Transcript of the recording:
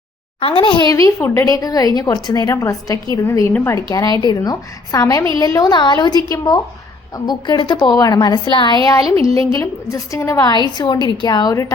അങ്ങനെ heavy food അടിയൊക്കെ കഴിഞ്ഞ് കുറച്ച് നേരം റെസ്റ്റൊക്കെ ഇരുന്ന് വീണ്ടും പഠിക്കാനായിട്ടിരുന്നു. സമയമില്ലല്ലോ എന്ന് ആലോചിക്കുമ്പോൾ ബുക്ക് എടുത്ത് പോവാണ്. മനസ്സിലായാലും ഇല്ലെങ്കിലും ജസ്റ്റ് ഇങ്ങനെ വായിച്ചുകൊണ്ടിരിക്കുക. ആ ഒരു.